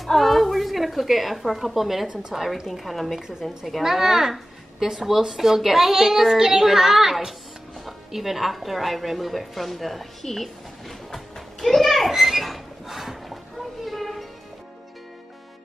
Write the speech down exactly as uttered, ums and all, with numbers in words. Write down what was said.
Oh, we're just gonna cook it for a couple of minutes until everything kind of mixes in together. Mama, this will still get thicker even after I, even after I remove it from the heat. Junior!